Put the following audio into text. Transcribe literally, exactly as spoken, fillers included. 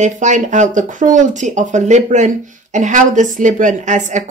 They find out the cruelty of a Libran and how this Libran has a